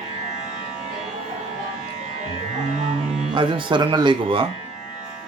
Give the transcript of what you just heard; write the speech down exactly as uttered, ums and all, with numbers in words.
ആദ്യം സ്വരങ്ങളിലേക്ക് പോവാം.